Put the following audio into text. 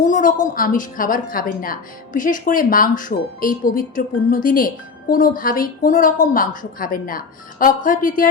কোনো রকম আমিষ খাবার খাবেন না, বিশেষ করে মাংস। এই পবিত্র পুণ্যদিনে কোনোভাবেই কোনো রকম মাংস খাবেন না। অক্ষয় তৃতীয়ার।